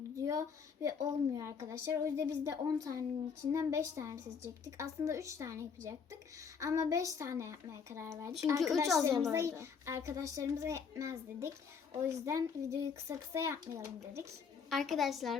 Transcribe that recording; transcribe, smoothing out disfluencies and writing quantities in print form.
Gidiyor ve olmuyor arkadaşlar. O yüzden biz de 10 tanenin içinden 5 tane seçecektik. Aslında 3 tane yapacaktık. Ama 5 tane yapmaya karar verdik. Çünkü 3 az olurdu. Arkadaşlarımıza yetmez dedik. O yüzden videoyu kısa kısa yapmayalım dedik. Arkadaşlar.